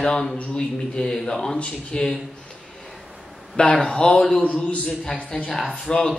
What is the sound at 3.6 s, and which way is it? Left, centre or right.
Speech, left.